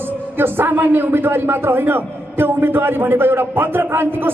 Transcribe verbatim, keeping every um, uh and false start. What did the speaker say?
त्यो सामान्य उम्मेदवारी मात्र होइन, त्यो उम्मेदवारी भनेको एउटा भद्र क्रान्तिको।